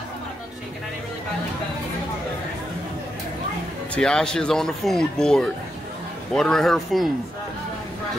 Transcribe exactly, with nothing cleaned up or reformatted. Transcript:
Tiasha is on the food board, ordering her food.